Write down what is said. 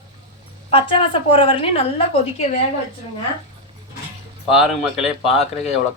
பச்சை வாசம் போகிற வரையிலும் நல்லா கொதிக்க வேக வச்சுருங்க. பாருங்க மக்களே, பார்க்குறதுக்கு எவ்வளோ.